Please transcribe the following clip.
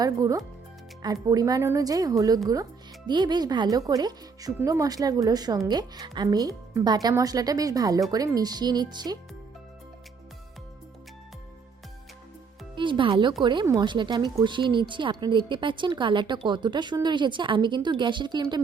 গুঁড়ো আর পরিমাণ অনুযায়ী হলুদ গুঁড়ো দিয়ে বেশ ভালো করে শুকনো মশলাগুলোর সঙ্গে আমি বাটা মশলাটা বেশ ভালো করে মিশিয়ে নিচ্ছি। বেশ ভালো করে মশলাটা আমি কষিয়ে নিচ্ছি। আপনারা দেখতে পাচ্ছেন কালারটা কতটা সুন্দর এসেছে। আমি কিন্তু গ্যাসের ফ্লেমটা